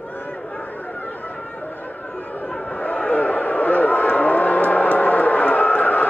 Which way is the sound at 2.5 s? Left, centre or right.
Left.